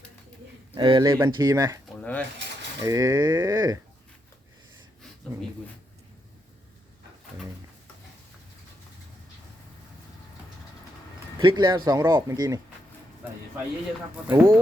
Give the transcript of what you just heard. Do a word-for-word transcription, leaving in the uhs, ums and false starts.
เออเลขบัญชีมา โอนเลย เออ สมีกุล คลิกแล้วสองรอบเมื่อกี้นี่ ใส่ไฟเยอะๆครับ โอ้